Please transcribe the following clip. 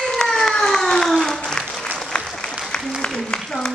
啦！紧张。